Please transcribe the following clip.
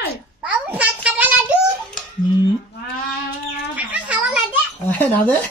বাবু, ভাত খাবা লাডু। খাবা লাগে। না দে।